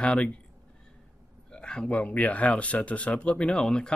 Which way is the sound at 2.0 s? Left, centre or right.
Left.